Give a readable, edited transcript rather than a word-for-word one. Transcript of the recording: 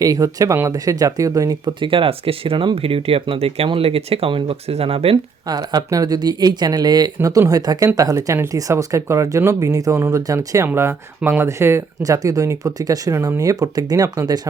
এই হচ্ছে বাংলাদেশের জাতীয় দৈনিক পত্রিকার আজকের শিরোনাম। ভিডিওটি আপনাদের কেমন লেগেছে কমেন্ট বক্সে জানাবেন। আর আপনারা যদি এই চ্যানেলে নতুন হয়ে থাকেন তাহলে চ্যানেলটি সাবস্ক্রাইব করার জন্য বিনীত অনুরোধ জানাচ্ছি। আমরা বাংলাদেশের জাতীয় দৈনিক পত্রিকার শিরোনাম নিয়ে প্রত্যেক দিন আপনাদের।